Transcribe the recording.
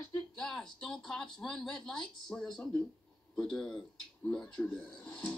Gosh, don't cops run red lights? Well, yeah, some do. But not your dad.